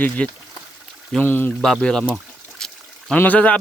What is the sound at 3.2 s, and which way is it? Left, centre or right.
Speech, left.